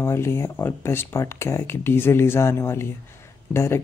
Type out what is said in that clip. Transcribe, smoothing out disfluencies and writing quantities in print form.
वाली है। और बेस्ट पार्ट क्या है कि डीजल लीजा आने वाली है डायरेक्ट।